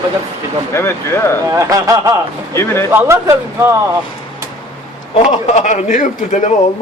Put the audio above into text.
Yapacağım, sikeceğim. Mehmet diyor ya. Yemin et. Allah çarpsın ha. Niye öptü telefon?